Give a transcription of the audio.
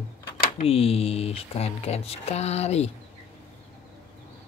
Wih, keren-keren sekali.